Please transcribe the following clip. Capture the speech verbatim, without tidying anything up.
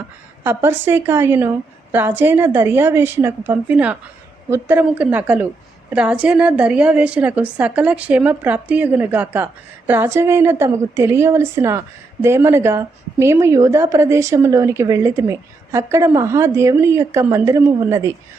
అపర్సెకాయును రాజైన దర్యావేషునకు పంపిన ఉత్తరముకు నకలు. రాజైన దర్యావేషునకు సకల క్షేమ ప్రాప్తియగునుగాక. రాజవైన తమకు తెలియవలసిన దేమనగా, మేము యూదా ప్రదేశములోనికి వెళ్ళితిమి. అక్కడ మహాదేవుని యొక్క మందిరము ఉన్నది.